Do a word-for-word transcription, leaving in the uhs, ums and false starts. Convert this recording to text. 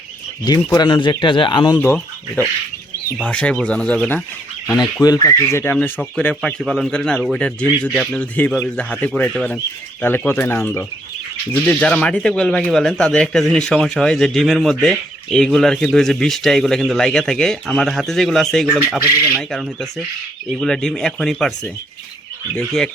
ডিম পোড়ানোর যে একটা যে আনন্দ, এটা ভাষায় বোঝানো যাবে না। মানে কোয়েল পাখি যেটা আপনি শখ করে পাখি পালন করেন, আর ওইটার ডিম যদি আপনি যদি এইভাবে যদি হাতে কুড়াইতে পারেন তাহলে কতই না আনন্দ। যদি যারা মাটিতে কোয়েল পাখি পালেন তাদের একটা জিনিস সমস্যা হয় যে ডিমের মধ্যে এইগুলার কিন্তু ওই যে বিষটা এগুলো কিন্তু লাইগা থাকে। আমার হাতে যেগুলো আছে এগুলো আপাতত নাই, কারণ হইতাছে এইগুলা ডিম এখনই পারছে। দেখি এক।